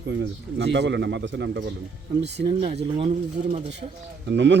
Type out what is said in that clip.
নামটা বলেন না, মাদ্রাসার নামটা বলেন। আপনি চিনেন না যে লোমান হুজুর মাদ্রাসা? নোমান।